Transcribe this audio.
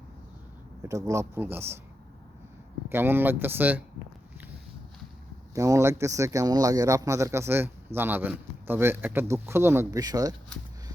এটা গোলাপ ফুল গাছ। কেমন লাগতেছে, কেমন লাগতেছে, কেমন লাগে এরা আপনাদের কাছে জানাবেন। তবে একটা দুঃখজনক বিষয়।